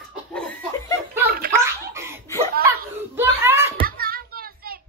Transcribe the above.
I'm gonna say.